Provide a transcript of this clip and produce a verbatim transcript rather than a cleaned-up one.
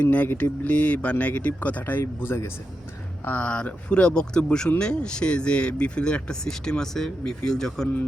Negatively বা negative কথাটাই বোঝা গেছে। আর পুরো বক্তব্য শুনে সে যে বিপিএলের একটা সিস্টেম আছে, বিপিএল যখন।